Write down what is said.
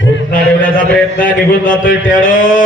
घुटना ठेवण्याचा प्रयत्न, निघून जातोय टॅडो.